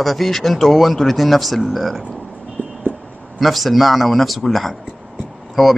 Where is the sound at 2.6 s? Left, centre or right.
Right.